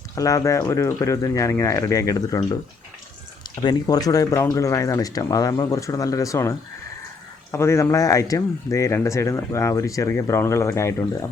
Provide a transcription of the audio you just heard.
അല്ലാതെ ഒരു പരുവത്തിന് ഞാനിങ്ങനെ റെഡിയാക്കി എടുത്തിട്ടുണ്ട്. അപ്പോൾ എനിക്ക് കുറച്ചുകൂടെ ബ്രൗൺ കളറായതാണ് ഇഷ്ടം. അതാകുമ്പോൾ കുറച്ചുകൂടെ നല്ല രസമാണ്. അപ്പോൾ ഇത് നമ്മളെ ഐറ്റം ഇത് രണ്ട് സൈഡും ആ ഒരു ചെറിയ ബ്രൗൺ കളറൊക്കെ ആയിട്ടുണ്ട്. അപ്പോൾ.